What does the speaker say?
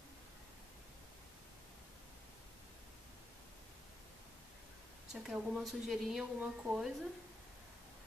Já quer alguma sujeirinha, alguma coisa.